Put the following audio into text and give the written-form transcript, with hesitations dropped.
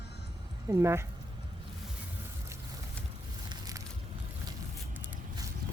เห็นไหม